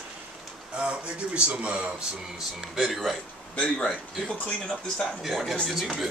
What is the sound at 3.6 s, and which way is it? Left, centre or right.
Speech, centre.